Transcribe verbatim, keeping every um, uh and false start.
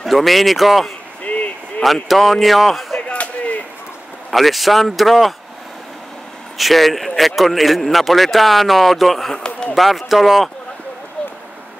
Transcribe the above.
Domenico, Antonio, Alessandro, c'è, ecco il napoletano Bartolo.